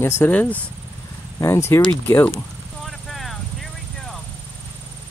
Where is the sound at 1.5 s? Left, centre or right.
Left.